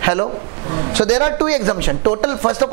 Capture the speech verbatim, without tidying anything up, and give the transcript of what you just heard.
Hello. So there are two exemption. Total, first of